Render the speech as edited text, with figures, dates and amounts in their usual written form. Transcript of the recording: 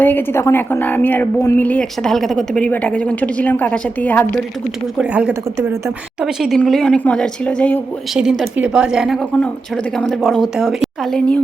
হয়ে গেছি তখন এখন আমি আর বোন মিলিয়ে একসাথে হালখাতা করতে পারি। বাট আগে যখন ছোটো ছিলাম কাকার সাথে হাত ধরে টুকুর টুকুর করে হালখাতা করতে বেরোতাম। তবে সেই দিনগুলোই অনেক মজার ছিল। যাই হোক, সেই দিন তো আর ফিরে পাওয়া যায় না কখনো, ছোটো থেকে আমাদের বড় হতে হবে। কালের নিয়ম।